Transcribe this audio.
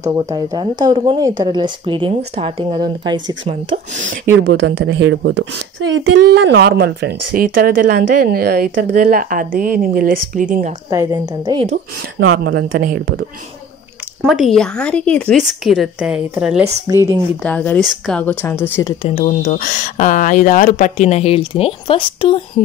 ತಗೋತಾ ಇದ್ದಾರೆ ಅಂಥವ್ರಿಗೂ ಈ ಥರ less bleeding starting ಅದೊಂದು 5-6 ಮಂತು ಇರ್ಬೋದು ಅಂತಲೇ ಹೇಳ್ಬೋದು. ಸೊ ಇದೆಲ್ಲ ನಾರ್ಮಲ್ ಫ್ರೆಂಡ್ಸ್. ಈ ಥರದ್ದೆಲ್ಲ ಅಂದರೆ ಈ ಥರದ್ದೆಲ್ಲ ಅದೇ ನಿಮಗೆ ಲೆಸ್ ಬ್ಲೀಡಿಂಗ್ ಆಗ್ತಾ ಇದೆ ಅಂತಂದರೆ ಇದು ನಾರ್ಮಲ್ ಅಂತಲೇ ಹೇಳ್ಬೋದು. ಬಟ್ ಯಾರಿಗೆ ರಿಸ್ಕ್ ಇರುತ್ತೆ, ಈ ಥರ ಲೆಸ್ ಬ್ಲೀಡಿಂಗ್ ಇದ್ದಾಗ ರಿಸ್ಕ್ ಆಗೋ ಚಾನ್ಸಸ್ ಇರುತ್ತೆ ಅಂತ ಒಂದು 5-6 ಪಟ್ಟಿನ ಹೇಳ್ತೀನಿ. ಫಸ್ಟು.